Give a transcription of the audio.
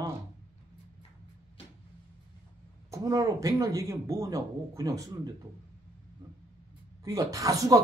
구분하라고 백날 얘기하면 뭐냐고. 그냥 쓰는데 또. 그러니까 다수가.